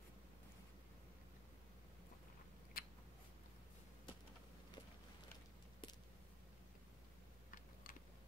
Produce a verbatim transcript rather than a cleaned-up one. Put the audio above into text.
(no speech)